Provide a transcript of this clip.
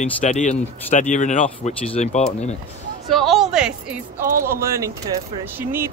Steady and steadier in and off, which is important, isn't it? So all this is all a learning curve for us. You need